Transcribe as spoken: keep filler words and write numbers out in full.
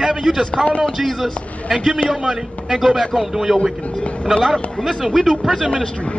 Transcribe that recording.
Heaven, you just call on Jesus and give me your money and go back home doing your wickedness. And a lot of, listen, we do prison ministry.